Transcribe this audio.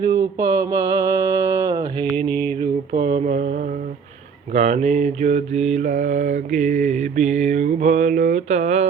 নিরুপমা, হে নিরুপমা, গানে যদি লাগে বিহ্বলতা।